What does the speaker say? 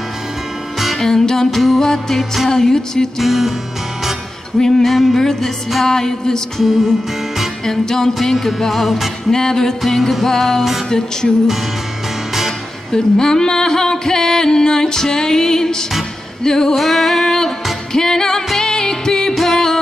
And don't do what they tell you to do. Remember this life is cruel. And don't think about, never think about the truth. But mama, how can I change the world? Can I make people